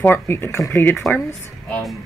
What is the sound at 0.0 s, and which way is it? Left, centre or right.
Speech, left.